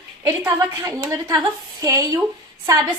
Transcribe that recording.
Ele tava caindo, ele tava feio, sabe?